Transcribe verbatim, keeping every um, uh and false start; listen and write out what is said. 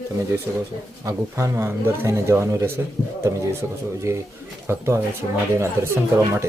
તમે જોઈ શકો છો, આ ગુફામાં અંદર થઈને જવાનું રહેશે. તમે જોઈ શકો છો, જે ભક્તો આવે છે મહાદેવના દર્શન કરવા માટે.